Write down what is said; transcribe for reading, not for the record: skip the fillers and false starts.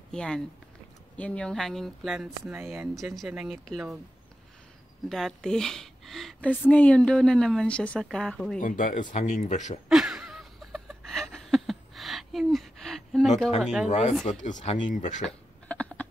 Yan. Yan yung hanging plants na yan. Diyan siya nangitlog. Dati. Tapos ngayon, doon na naman siya sa kahoy. Und da ist hanging Wäsche. Not hanging rice, that is hanging Wäsche.